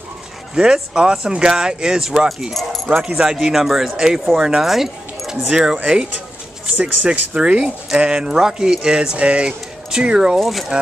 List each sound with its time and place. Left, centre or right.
0.9 s speech: centre
2.5 s speech: centre
3.0 s speech: centre
4.6 s keys jangling: centre
5.5 s speech: centre
6.7 s speech: right
10.4 s speech: centre